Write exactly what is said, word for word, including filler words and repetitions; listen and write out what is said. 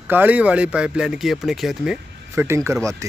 काली वाली पाइपलाइन की अपने खेत में फिटिंग करवाते।